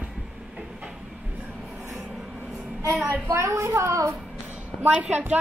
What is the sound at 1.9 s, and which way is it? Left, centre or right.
Music, centre.